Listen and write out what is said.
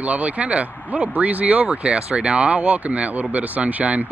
Lovely, kind of a little breezy overcast right now. I'll welcome that little bit of sunshine.